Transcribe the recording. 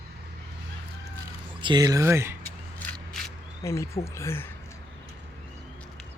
โอเคเลย ไม่มีผุเลย